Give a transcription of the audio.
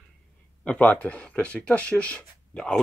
Een paar plastic tasjes, de oude.